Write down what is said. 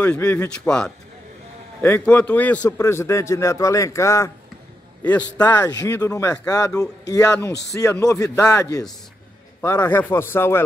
2024. Enquanto isso, o presidente Neto Alencar está agindo no mercado e anuncia novidades para reforçar o